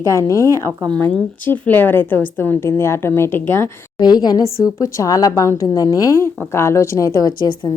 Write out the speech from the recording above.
కానీ ఒక మంచి ఫ్లేవర్ అయితే వస్తూ ఉంటుంది ఆటోమేటిక్గా. వేయగానే సూపు చాలా బాగుంటుందని ఒక ఆలోచన అయితే వచ్చేస్తుంది.